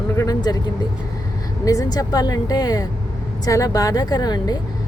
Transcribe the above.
మునగడం జరిగింది. నిజం చెప్పాలంటే చాలా బాధాకరం అండి.